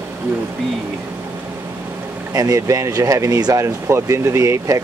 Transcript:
Will be. And the advantage of having these items plugged into the Apeks